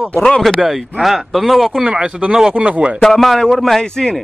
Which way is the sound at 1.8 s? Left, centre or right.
Right.